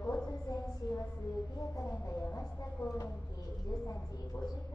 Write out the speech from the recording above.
交通線始発雪赤レンガ山下公園行き13時50分。